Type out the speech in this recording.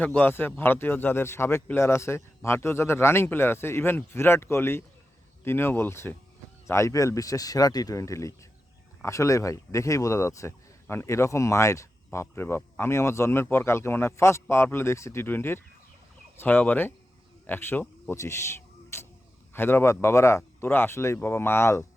আছে, ভারতীয় যাদের সাবেক প্লেয়ার আছে, ভারতীয় যাদের রানিং প্লেয়ার আছে, ইভেন বিরাট কোহলি তিনিও বলছে যে আইপিএল বিশ্বের সেরা টি-20 লিগ। আসলে ভাই দেখেই বোঝা যাচ্ছে, কারণ এরকম মায়ের বাপরে বাপ, আমি আমার জন্মের পর কালকে মনে হয় first power play দেখছি টি-20-র 6 ওভারে 125। হায়দ্রাবাদ বাবারা, তোরা আসলেই বাবা মাল।